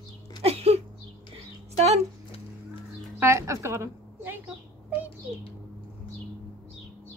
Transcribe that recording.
Stand. Right, I've got him. There you go. Baby.